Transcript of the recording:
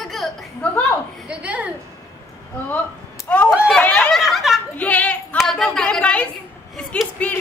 Go go. Okay, ये out of game guys, इसकी speed.